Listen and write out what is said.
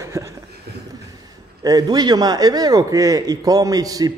Duilio, ma è vero che i comici